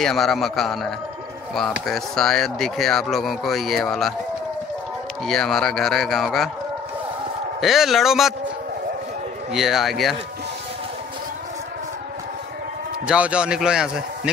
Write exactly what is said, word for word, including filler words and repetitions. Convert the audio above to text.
हमारा मकान है वहाँ पे, शायद दिखे आप लोगों को ये वाला, ये हमारा घर है गांव का। ए लड़ो मत, ये आ गया। जाओ जाओ निकलो यहाँ से।